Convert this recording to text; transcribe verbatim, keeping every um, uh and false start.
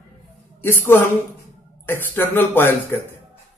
इसको हम external piles कहते हैं।